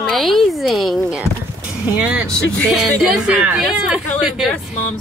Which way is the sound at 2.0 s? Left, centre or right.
Right.